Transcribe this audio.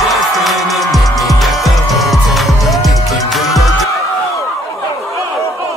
Boyfriend and meet me at the hotel room. You can bring your